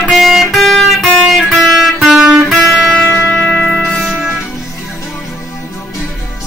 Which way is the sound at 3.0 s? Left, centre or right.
Left.